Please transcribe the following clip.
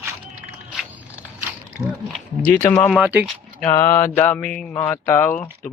Dito mga matik, daming mga tao.